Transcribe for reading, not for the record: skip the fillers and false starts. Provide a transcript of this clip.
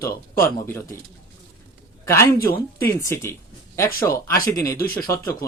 কর্মবিরতি। Crime zone 3 city, 180 দিনে 217 খুন।